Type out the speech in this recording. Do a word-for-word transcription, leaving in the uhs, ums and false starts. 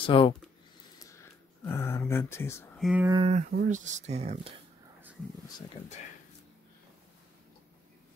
So uh, I'm gonna taste here. Where's the stand? Give me a second.